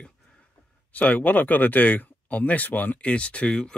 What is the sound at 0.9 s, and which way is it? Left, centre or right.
Speech, centre.